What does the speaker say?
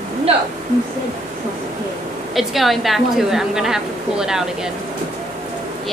No! You said trust him. It's going back to it. I'm gonna have to pull it out again.